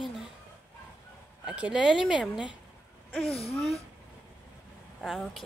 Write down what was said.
Né? Aquele é ele mesmo, né? Uhum. Ah, ok.